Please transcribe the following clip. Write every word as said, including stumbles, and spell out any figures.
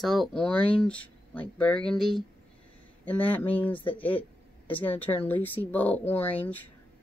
It's all orange, like burgundy. And that means that it is gonna turn Lucy Ball orange.